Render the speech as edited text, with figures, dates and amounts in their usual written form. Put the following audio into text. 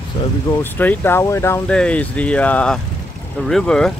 So if we go straight that way down there is the river.